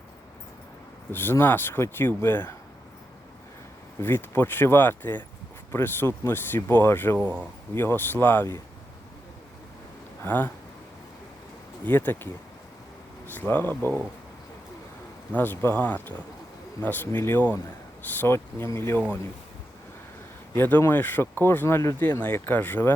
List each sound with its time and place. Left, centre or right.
1.1 s speech: left
4.0 s speech: left
7.2 s speech: centre
7.8 s speech: left
10.2 s speech: left
11.9 s speech: left
15.4 s speech: left
18.3 s speech: left
20.6 s speech: left